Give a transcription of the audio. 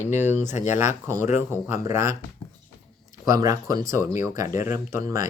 หนึ่งสัญลักษณ์ของเรื่องของความรัก ความรักคนโสดมีโอกาสได้เริ่มต้นใหม่